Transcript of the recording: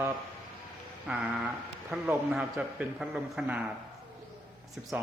พัดลมนะครับจะเป็นพัดลมขนาด 12